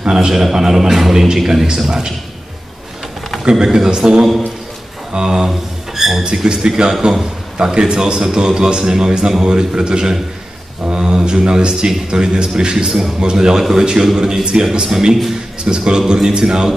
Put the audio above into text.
Manažera pána Romana Holienčíka, nech sa páči. Ďakujem pekne za slovo. A o cyklistike ako takej celosvetovo tu asi nemá význam hovoriť, pretože žurnalisti, ktorí dnes prišli, sú možno ďaleko väčší odborníci, ako sme my. Sme skôr odborníci na auta.